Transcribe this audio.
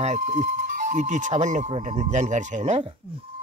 यति छ भन्ने कुरो त जानकारी छैन।